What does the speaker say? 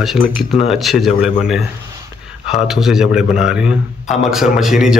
माशाल्लाह कितना अच्छे जबड़े बने हैं, हाथों से जबड़े बना रहे हैं। हम अक्सर मशीनी।